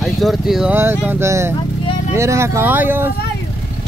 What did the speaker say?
Hay surtidores donde miren a caballos.